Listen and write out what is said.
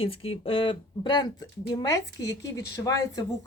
Бренд німецький, який відшивається в